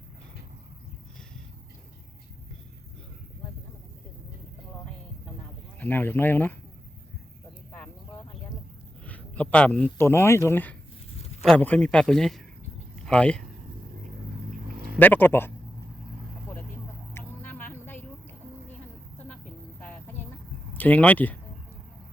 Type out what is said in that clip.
น้อยเป็นน้ำมันถึงต้องรอให้หนาวๆจังหน่อย หนาวจากน้อยเอาเนาะ ตอนนี้ปลามันยังบ่หันยันเลย แล้วปลามันตัวน้อยตรงนี้ ปลาไม่ค่อยมีปลาตัวใหญ่ หลาย ได้ปรากฏป่ะ ปรากฏอะที่ทางหน้ามาหันได้อยู่นี่หันสนักเป็นปลาขะแยงนะ แค่ยังน้อยดิ เออขะแยงน้อย